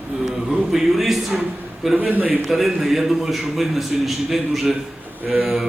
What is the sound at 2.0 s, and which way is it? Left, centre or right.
Speech, right.